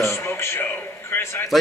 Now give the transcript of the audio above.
Smoke Show. Chris, I